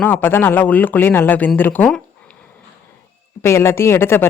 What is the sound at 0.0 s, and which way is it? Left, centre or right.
Speech, left.